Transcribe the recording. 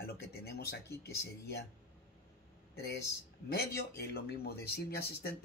A lo que tenemos aquí, que sería 3 medio. Es lo mismo decir, mi asistente.